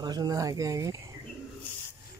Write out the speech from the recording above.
শুনে আগে আগে।